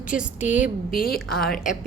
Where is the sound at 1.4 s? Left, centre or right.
Left.